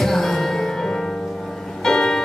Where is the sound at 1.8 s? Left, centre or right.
Centre.